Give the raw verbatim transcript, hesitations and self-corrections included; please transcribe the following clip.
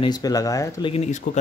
इस पर लगाया है तो, लेकिन इसको।